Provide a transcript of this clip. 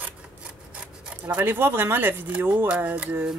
Alors, allez voir vraiment la vidéo de